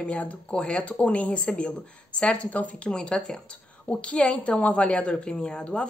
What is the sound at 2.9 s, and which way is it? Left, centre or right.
Speech, left.